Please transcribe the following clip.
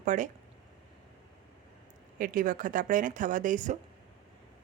પડે એટલી વખત આપણે એને થવા દઈશું.